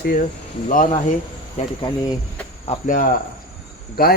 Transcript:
Lawn आहे. या ठिकाणी आपल्या गाय.